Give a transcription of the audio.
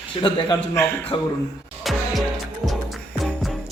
সেটা দেখার জন্য অপেক্ষা করুন।